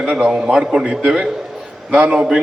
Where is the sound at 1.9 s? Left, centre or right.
Right.